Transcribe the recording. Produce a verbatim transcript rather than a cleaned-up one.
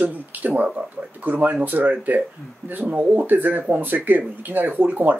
緒に来てもらうからとか言って車に乗せられて、でその大手ゼネコンの設計部にいきなり放り込まれ。